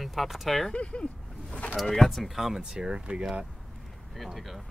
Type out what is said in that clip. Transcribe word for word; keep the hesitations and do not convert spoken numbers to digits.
Pop the tire. All right, we got some comments here. We got. I can take a.